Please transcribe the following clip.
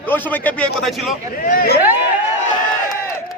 ওই সময় কেপিআই কোথায় ছিল?